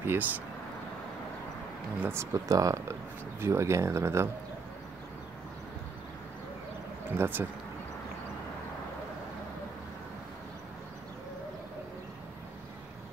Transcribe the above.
Piece. And let's put the view again in the middle. And that's it.